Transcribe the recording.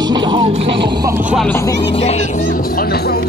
Shoot the whole club, I'm fuck trying to sneak the game. On the road.